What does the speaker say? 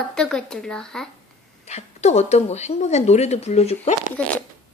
어떻게 들어? 닭도 어떤 거? 행복한 노래도 불러줄 거야? 이거.